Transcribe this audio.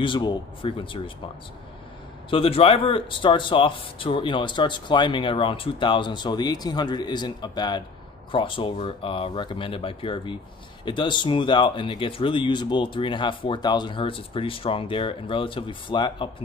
Usable frequency response. So the driver starts off to, you know, it starts climbing at around 2000. So the 1800 isn't a bad crossover recommended by PRV. It does smooth out and it gets really usable, 3.5, 4,000 hertz. It's pretty strong there and relatively flat up.